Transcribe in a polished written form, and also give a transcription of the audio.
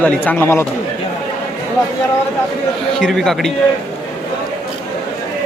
झाली, चांगला माल होता. हिरवी काकडी.